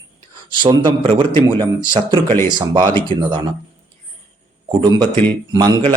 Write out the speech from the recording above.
സ്വന്തം പ്രവൃത്തി മൂലം ശത്രുക്കളെ സമ്പാദിക്കുന്നതാണ്. കുടുംബത്തിൽ മംഗള.